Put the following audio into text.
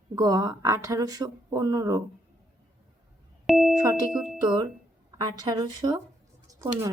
গ 1815। সঠিক উত্তর 1815।